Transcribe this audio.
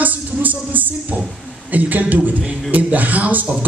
Ask you to do something simple and you can't do it. In the house of